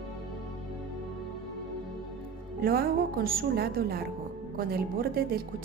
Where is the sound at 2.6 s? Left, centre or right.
Right.